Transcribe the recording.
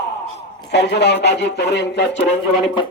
सर्जेराव दाजी चौरे यांचा चिरंजीव आणि.